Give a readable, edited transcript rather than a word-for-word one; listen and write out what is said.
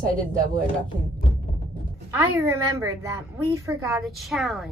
I did Double or Nothing. I remembered that we forgot a challenge.